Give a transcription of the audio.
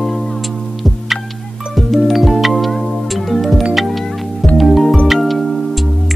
(no speech)